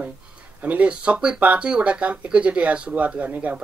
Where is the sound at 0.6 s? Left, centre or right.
Centre.